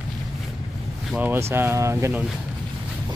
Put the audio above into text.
Bawal sa ganun.